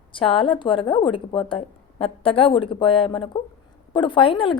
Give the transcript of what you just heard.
చాలా త్వరగా ఉడికిపోతాయి. మెత్తగా ఉడికిపోయాయి మనకు. ఇప్పుడు ఫైనల్గా.